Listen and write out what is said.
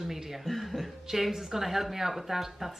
Media. James is going to help me out with that. That's